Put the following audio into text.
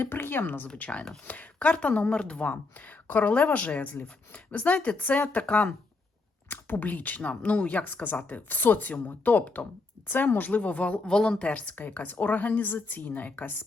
Неприємно, звичайно. Карта номер 2. Королева жезлів. Ви знаєте, це така публічна, ну, як сказати, в соціуму. Тобто, це, можливо, волонтерська якась, організаційна якась.